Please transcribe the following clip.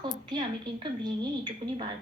অবধি আমি কিন্তু ভেঙে এইটুকুনি বার।